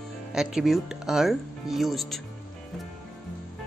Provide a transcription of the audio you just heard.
attribute are used.